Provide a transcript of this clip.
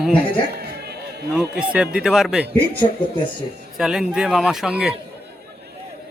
দেখা যাক। নুহু কি সেভ দিতে পারবে? বিগ শট করতে আসছে। চ্যালেঞ্জ দিয়ে মামার সঙ্গে।